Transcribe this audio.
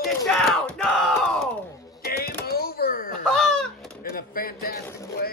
Get down! No! Game over! In a fantastic way.